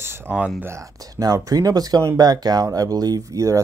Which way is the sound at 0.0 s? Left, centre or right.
Right.